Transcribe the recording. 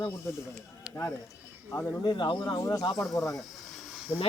தான் கொடுத்துட்டு இருக்காங்க. யார் அந்த நுண்ணுயிர்? அவங்க தான் சாப்பாடு போடுறாங்க. இந்த.